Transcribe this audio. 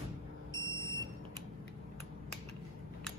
(no speech)